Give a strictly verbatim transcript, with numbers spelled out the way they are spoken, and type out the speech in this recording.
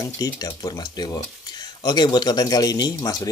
Di dapur Mas Brewok. Oke, buat konten kali ini Mas Brewok.